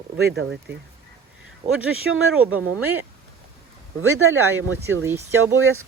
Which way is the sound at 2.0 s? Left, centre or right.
Right.